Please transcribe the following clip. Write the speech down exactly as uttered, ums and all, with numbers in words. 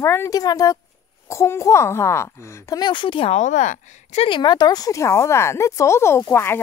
那地方它空旷哈，它没有树条子，这里面都是树条子，那走走刮一下。